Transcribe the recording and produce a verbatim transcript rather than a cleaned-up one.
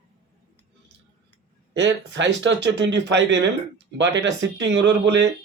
এর সাইজটা হচ্ছে twenty five MM, but এটা শিফটিং এরর বলে।